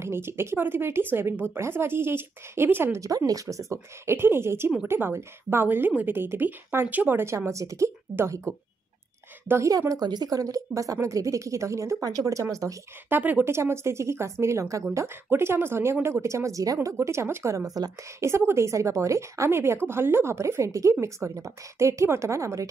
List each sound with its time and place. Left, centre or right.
0.0 s a woman's voice: right
9.7 s a woman's voice: right
13.1 s a woman's voice: right
13.5 s speech: right
18.2 s speech: right